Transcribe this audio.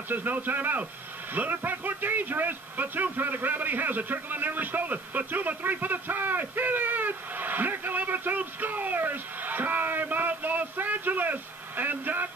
Says no timeout. Lillard front court dangerous. Batum trying to grab it. He has it. Turkoglu nearly stole it. Batum a three for the tie. Hit it! Nicolas Batum scores! Timeout Los Angeles. And Doc